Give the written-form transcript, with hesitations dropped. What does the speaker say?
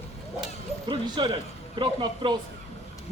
Drugi szereg, krok na wprost.